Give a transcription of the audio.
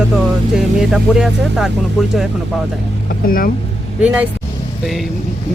তো যে মেয়েটা পড়ে আছে তার কোনো পরিচয় এখনো পাওয়া যায় না। আপনার নাম? রিনা। এই।